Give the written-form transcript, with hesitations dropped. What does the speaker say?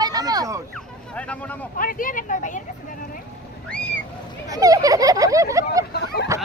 অনেক সাহস। আরে দিয়ে দেন ভাই, ভাইয়ের কাছে দেন।